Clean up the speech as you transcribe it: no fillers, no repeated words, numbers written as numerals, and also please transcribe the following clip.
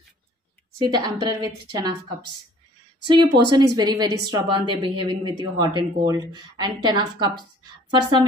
See the Emperor with Ten of Cups. So your person is very, very stubborn. They're behaving with you hot and cold. And Ten of Cups. For some,